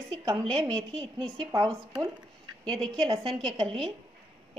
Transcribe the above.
सी कमले मेथी इतनी सी पाव स्पून। ये देखिए लहसुन के कली।